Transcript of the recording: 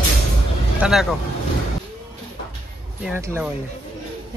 તને કહું, એ નથી લેવા.